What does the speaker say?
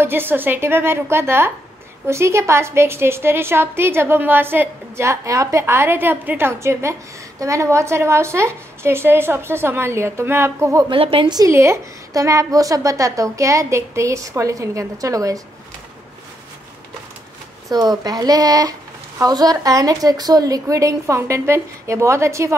जिस सोसाइटी में मैं रुका था उसी के पास में एक स्टेशनरी शॉप थी। जब हम वहाँ से यहाँ पे आ रहे थे अपने टाउनशिप में, तो मैंने बहुत सारे वहाँ से स्टेशनरी शॉप से सामान लिया। तो मैं आपको वो मतलब पेंसिल लिए, तो मैं आपको वो सब बताता हूँ क्या है, देखते हैं इस पॉलीथीन के अंदर। चलो गाइस, तो पहले है Hauser NX XO liquid ink fountain pen. ये बहुत अच्छी।